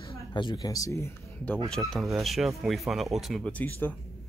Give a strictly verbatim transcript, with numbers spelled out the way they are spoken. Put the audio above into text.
As you can see, double checked under that shelf, and we found an Ultimate Batista.